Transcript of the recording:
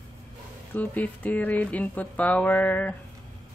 250 read input power.